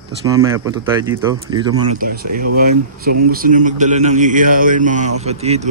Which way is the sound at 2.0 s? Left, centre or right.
Right.